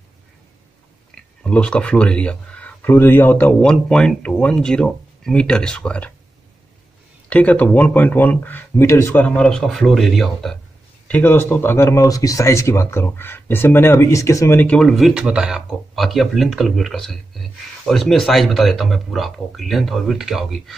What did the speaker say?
मतलब उसका floor area. Floor area होता है 1.10 मीटर स्क्वायर, ठीक है। तो 1.1 मीटर स्क्वायर हमारा उसका फ्लोर एरिया होता है, ठीक है दोस्तों। तो अगर मैं उसकी साइज़ की बात करूं, जैसे मैंने अभी इस केस में मैंने केवल विड्थ बताया आपको, बाकी आप लेंथ कैलकुलेट कर सकते हैं, और इसमें साइज बता देता हूं मैं पूरा आपको कि लेंथ और विड्थ क्या होगी।